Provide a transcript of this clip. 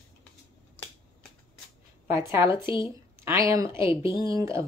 Vitality. I am a being of